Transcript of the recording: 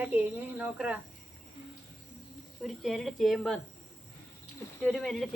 കേങ്ങ് നോക്കറാ, ഒരു ചെരട് ചേമ്പാന്ന്, ഒറ്റൊരു മെരട്.